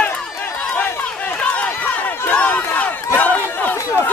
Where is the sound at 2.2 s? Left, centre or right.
Left.